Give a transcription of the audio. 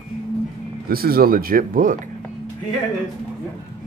This is a legit book. Yeah, it is. Yeah.